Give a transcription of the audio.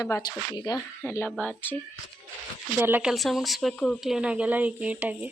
ಬಾಚ್ಬೇಕು ಈಗ ಎಲ್ಲ ಬಾಚಿ ಇದೆಲ್ಲ ಕೆಲಸ ಮುಗಿಸ್ಬೇಕು ಕ್ಲೀನಾಗೆಲ್ಲ ಈಗ ನೀಟಾಗಿ.